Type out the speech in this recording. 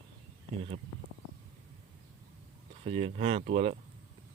นี่นะครับ ขยง5ตัวแล้ว